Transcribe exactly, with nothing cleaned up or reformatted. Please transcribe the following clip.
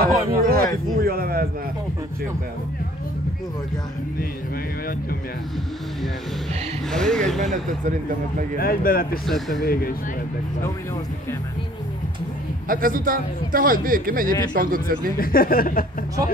Valaki fújja le, ez már nincs értelme. Kurva. Nincs, meg vagy adjam ilyen. Ilyen. Ha még egy menetet szerintem az megér. Egy menet is szerintem vége is mehetnek már. Dominozni kell menni. Hát ezután te hagyd békén, menjél pipankot szedni.